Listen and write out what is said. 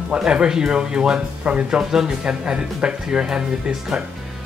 Whatever hero you want from your drop zone, you can add it back to your hand with this card.